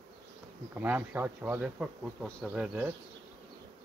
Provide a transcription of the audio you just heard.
Încă mai am și altceva de făcut, o să vedeți.